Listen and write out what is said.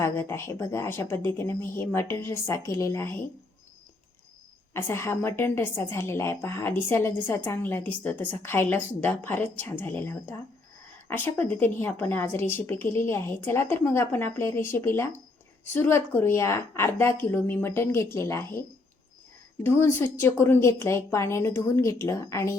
स्वागत आहे. बघा, अशा पद्धतीने मी हे मटण रस्सा केलेला आहे. असा हा मटण रस्सा झालेला आहे. पहा, दिसायला जसा चांगला दिसतो तसा खायलासुद्धा फारच छान झालेला होता. अशा पद्धतीने ही आपण आज रेसिपी केलेली आहे. चला तर मग आपण आपल्या रेसिपीला सुरुवात करूया. अर्धा किलो मी मटण घेतलेलं आहे. धुवून स्वच्छ करून घेतलं, एक पाण्यानं धुवून घेतलं आणि.